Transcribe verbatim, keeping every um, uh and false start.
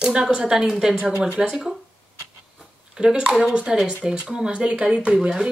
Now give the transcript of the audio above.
Una cosa tan intensa como el clásico, creo que os puede gustar este. Es como más delicadito y voy a abrir.